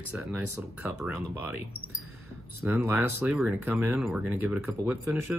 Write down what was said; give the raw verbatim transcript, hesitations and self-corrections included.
It's that nice little cup around the body. So then lastly, we're gonna come in and we're gonna give it a couple whip finishes.